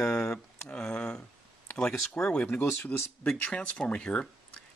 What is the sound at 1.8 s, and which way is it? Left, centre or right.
Speech, centre.